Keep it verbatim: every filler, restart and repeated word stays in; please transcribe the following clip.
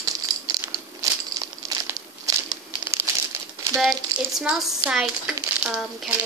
But it smells like um, chemical.